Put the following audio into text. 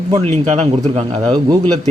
லிங்காக தான் கொடுத்துருக்காங்க. அதாவது கூகுளில்.